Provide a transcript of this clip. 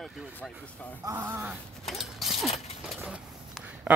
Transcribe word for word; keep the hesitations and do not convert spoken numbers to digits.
Do it right this time. Ah.